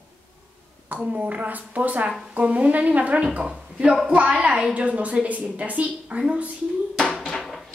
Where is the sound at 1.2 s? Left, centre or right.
Right.